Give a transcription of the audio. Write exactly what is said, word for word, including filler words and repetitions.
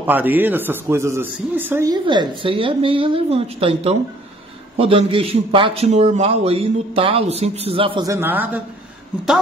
Aparelho, essas coisas assim, isso aí, velho, isso aí é meio relevante, tá? Então, rodando Genshin Impact normal aí no talo, sem precisar fazer nada. Não tá.